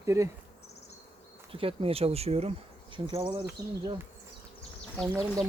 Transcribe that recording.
Tüketmeye çalışıyorum. Çünkü havalar ısınınca onların da